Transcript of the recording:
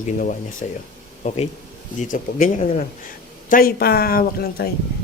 Ginawa niya sa'yo. Okay? Dito po. Ganyan ka na lang. Tay, pahawak lang, tay.